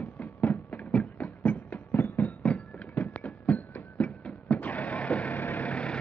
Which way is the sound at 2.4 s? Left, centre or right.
Left.